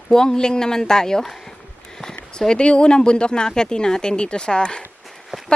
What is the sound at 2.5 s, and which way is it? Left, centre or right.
Speech, left.